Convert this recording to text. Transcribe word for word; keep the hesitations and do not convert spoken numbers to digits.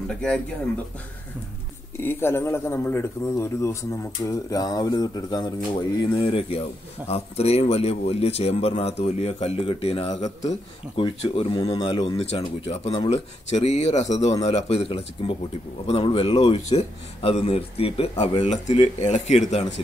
എന്തൊക്കെ ആയിരിക്കാം എന്തോ. ഈ കലങ്ങളൊക്കെ നമ്മൾ എടുക്കുന്നത് ഒരു ദിവസം നമുക്ക് രാവിലെ തൊട്ട് എടുക്കാൻ തുടങ്ങി വൈകുന്നേരമൊക്കെ ആവും. അത്രയും വലിയ വലിയ ചേമ്പറിനകത്ത് വലിയ കല്ല് കെട്ടിയതിനകത്ത് കുഴിച്ച് ഒരു മൂന്നോ നാലോ ഒന്നിച്ചാണ് കുഴിച്ചത്. അപ്പോൾ നമ്മൾ ചെറിയൊരു അശ്രദ്ധ വന്നാലും അപ്പോൾ ഇത് കിളച്ചിക്കുമ്പോൾ പൊട്ടിപ്പോകും. അപ്പോൾ നമ്മൾ വെള്ളം ഒഴിച്ച് അത് നിർത്തിയിട്ട് ആ വെള്ളത്തിൽ ഇളക്കിയെടുത്താണ്.